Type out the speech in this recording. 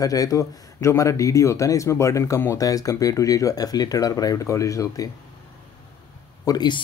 जाए तो जो हमारा डीडी होता है ना, इसमें बर्डन कम होता है as compare to ये जो एफिलिएटेड और प्राइवेट कॉलेज होते हैं। और इस।